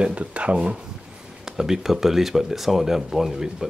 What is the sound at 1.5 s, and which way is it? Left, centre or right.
Speech, centre.